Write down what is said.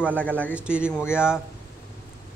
अलग अलग स्टीयरिंग हो गया।